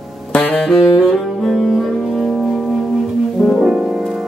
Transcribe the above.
(no speech)